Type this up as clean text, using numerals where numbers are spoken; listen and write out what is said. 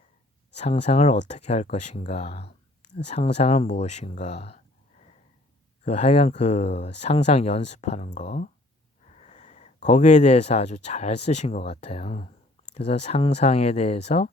상상을 어떻게 할 것인가? 상상은 무엇인가? 하여간 그 상상 연습하는 거, 거기에 대해서 아주 잘 쓰신 것 같아요. 그래서 상상에 대해서.